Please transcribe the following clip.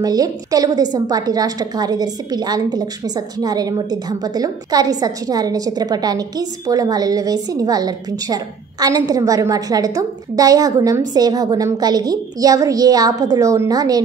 MLA, Telugu Desam party రాష్ట్ర కార్యదర్శి పిల్లి అనంతలక్ష్మి సత్యనారాయణమూర్తి దంపతులు కర్రి సత్యనారాయణ చిత్రపటానికి పూలమాలలు వేసి నివాళులర్పించారు. అనంతరం వారు మాట్లాడుతూ దయాగుణం, సేవాగుణం కలిగి ఎవరు ఏ ఆపదలో ఉన్నా నేను